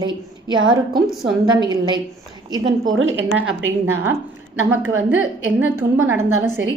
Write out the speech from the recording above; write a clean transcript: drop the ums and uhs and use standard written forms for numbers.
யாருக்கும் சொந்தம் இல்லை. இதன் பொருள் என்ன அப்படின்னா, நமக்கு வந்து என்ன துன்பம் நடந்தாலும் சரி,